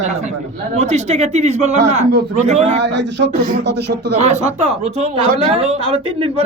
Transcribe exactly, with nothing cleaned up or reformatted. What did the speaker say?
পঁচিশ থেকে তিরিশ বললাম না। হ্যাঁ, তুমি বলছো, ঠিক আছে। হ্যাঁ, এই যে সত্য, তোমার কথা সত্য। হ্যাঁ, সত্য। প্রথম ভালো- তাহলে তাহলে তিন দিন পরে।